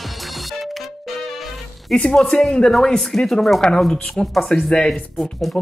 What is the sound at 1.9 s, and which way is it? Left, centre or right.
Speech, centre.